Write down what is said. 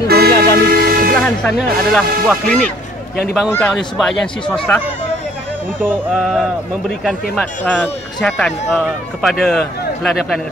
Rohingya dan di sebelahan sana adalah sebuah klinik yang dibangunkan oleh sebuah agensi swasta untuk memberikan khidmat kesihatan kepada pelarian-pelarian.